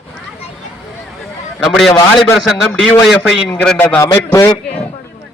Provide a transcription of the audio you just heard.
நம்முடைய வாலிபர் சங்கம் DYFI என்கிற அந்த அமைப்பு.